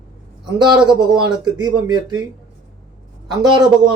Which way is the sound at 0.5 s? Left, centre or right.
Centre.